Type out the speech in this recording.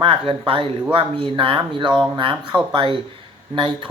มากเกินไป หรือว่ามีน้ำมีละอองน้ำเข้าไปใน